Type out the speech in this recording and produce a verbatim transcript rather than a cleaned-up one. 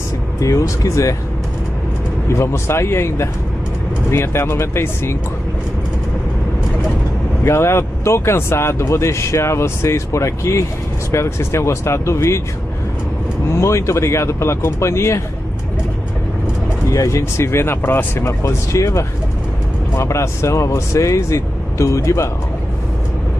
Se Deus quiser. E vamos sair ainda. Vim até a noventa e cinco. Galera, tô cansado. Vou deixar vocês por aqui. Espero que vocês tenham gostado do vídeo. Muito obrigado pela companhia. E a gente se vê na próxima positiva. Um abração a vocês e tudo de bom.